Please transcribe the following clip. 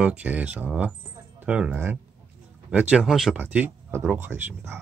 이렇게 해서 토요일날 멋진 혼술 파티 하도록 하겠습니다.